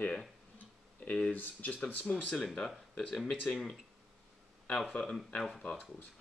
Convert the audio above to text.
Here is just a small cylinder that's emitting alpha and alpha particles.